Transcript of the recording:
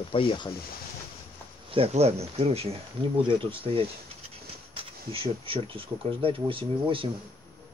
Поехали. Так, ладно, короче, не буду я тут стоять еще черти сколько ждать. 8,8.